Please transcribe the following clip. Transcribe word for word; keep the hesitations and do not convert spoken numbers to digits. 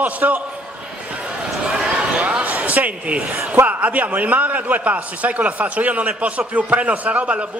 Posto. Senti, qua abbiamo il mare a due passi, sai cosa faccio? Io non ne posso più, prendo sta roba, la butto.